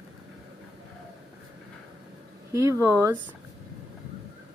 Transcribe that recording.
He was